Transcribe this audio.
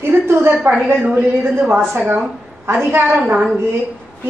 திருத்தூதர் பணிகள் நூலிலிருந்து வாசகம், அதிகாரம் 4.